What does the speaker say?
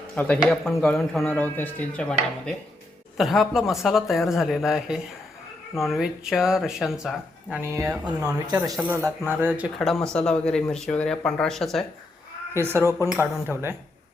आता हे आपण गाळून ठेवणार आहोत या स्टीलच्या भांड्यामध्ये. तर हा आपला मसाला तयार झालेला आहे नॉनव्हेजच्या रश्श्यांचा. आणि नॉनव्हेजच्या रश्श्याला लागणारं जे खडा मसाला वगैरे, मिरची वगैरे, हा पांढरा रश्शाच आहे, हे सर्व पण काढून ठेवलं आहे.